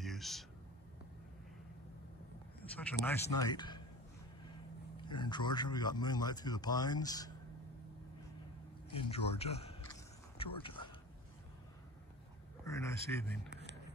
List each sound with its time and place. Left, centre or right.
0.0 s a sound: centre
2.7 s a man's voice: centre
5.0 s a man's voice: centre
8.9 s speech: centre
12.6 s a man's voice: centre